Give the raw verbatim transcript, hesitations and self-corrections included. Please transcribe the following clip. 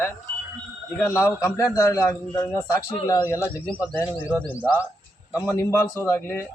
ಈಗ ನಾವು ಕಂಪ್ಲೇಂಟ್ ಆಗಿರೋದ್ರಿಂದ, ಸಾಕ್ಷಿಗಳ ಎಲ್ಲ ಜಗಜೀವನಪಾಲ್ ದಯಾನಂದ ಇರೋದ್ರಿಂದ ನಮ್ಮ ನಿಂಬಾಲಿಸೋದಾಗಲಿ.